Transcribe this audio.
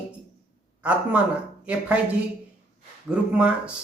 આત્માના એફઆઈજી ગ્રુપમાં.